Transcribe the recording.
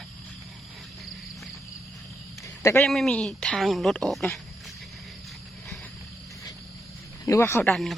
แต่ก็ยังไม่มีทางรถออกนะ หรือว่าเขาดันแล้ว